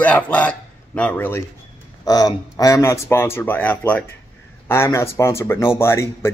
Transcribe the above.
Aflac. Not really. I am not sponsored by Aflac. I am not sponsored by nobody but